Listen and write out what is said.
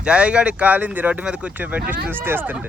జాయిగాడి కాలింది road మీద కూర్చోబెట్టి చూస్తే వస్తుంటే.